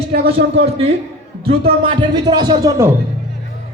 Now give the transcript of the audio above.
আকর্ষণ করছি দ্রুত মাঠের ভিতর আসার জন্য।